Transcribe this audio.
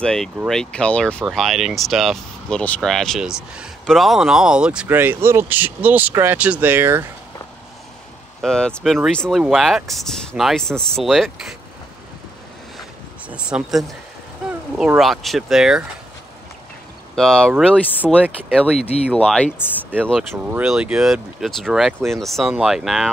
A great color for hiding stuff, little scratches. But all in all, it looks great. Little scratches there. It's been recently waxed, nice and slick. Is that something? A little rock chip there. Really slick LED lights. It looks really good. It's directly in the sunlight now.